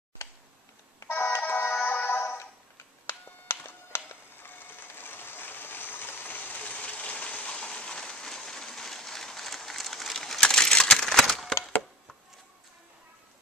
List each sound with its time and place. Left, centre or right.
1.0 s music: left; by 11.5 s centre